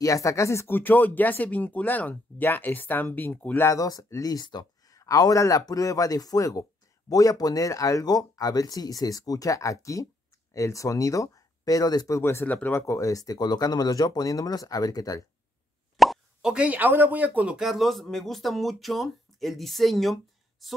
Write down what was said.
Y hasta acá se escuchó, ya se vincularon, ya están vinculados, listo. Ahora la prueba de fuego. Voy a poner algo, a ver si se escucha aquí el sonido, pero después voy a hacer la prueba colocándomelos yo, poniéndomelos, a ver qué tal. Ok, ahora voy a colocarlos. Me gusta mucho el diseño.